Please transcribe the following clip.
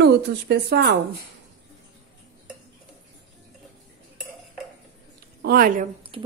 Minutos, pessoal. Olha, que